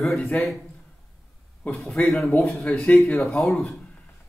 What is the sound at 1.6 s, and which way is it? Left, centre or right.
A man's voice, left.